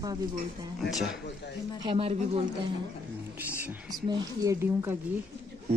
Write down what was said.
भी बोलते हैं। अच्छा। हेमर भी बोलते हैं। अच्छा। इसमें ये ड्यू का घी।